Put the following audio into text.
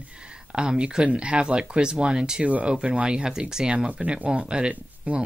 You couldn't have like quiz 1 and 2 open while you have the exam open. It won't let it.